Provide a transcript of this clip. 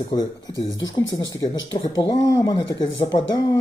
Коли, знаєте, з душком це, значить, таке, значить, трохи поламане, таке западає.